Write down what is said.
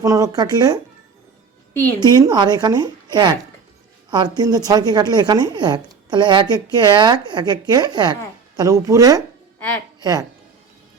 15 কাটলে 3। 3, আর এখানে 1, আর 3 দিয়ে 6কে কাটলে এখানে 1, তাহলে 1 1কে 1, 1 1কে 1, তাহলে উপরে 1। 1।